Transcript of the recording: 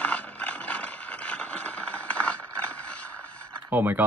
Oh my god.